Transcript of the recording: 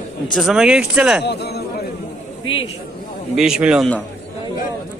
Necha so'm ekan ho'kizchalar? 5. 5 milliondan.